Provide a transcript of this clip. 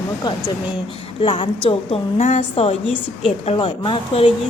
เมื่อก่อนจะมีร้านโจ๊กตรงหน้าซอย 21 อร่อยมากถ้วยละ